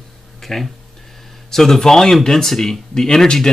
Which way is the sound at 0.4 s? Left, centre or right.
Centre.